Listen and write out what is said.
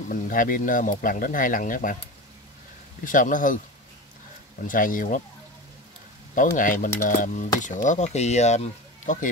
Mình thay pin một lần đến hai lần nha các bạn. Biết sao nó hư, mình xài nhiều lắm. Tối ngày mình đi sửa, có khi.